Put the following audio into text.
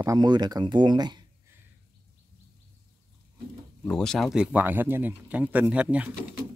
30 là cần vuông đấy. Đũa sáo tuyệt vời hết nhé anh em, trắng tinh hết nhá.